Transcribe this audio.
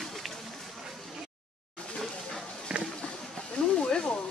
En un huevo.